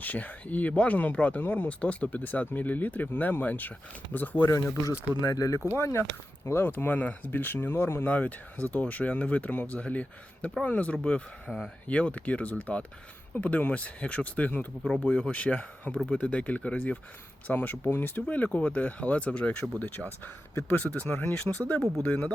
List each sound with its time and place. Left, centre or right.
0.0 s speech: left
4.7 s speech: left
8.0 s speech: left
11.4 s speech: centre
11.9 s speech: centre
14.8 s speech: centre
20.0 s speech: centre
20.7 s speech: centre
21.9 s speech: centre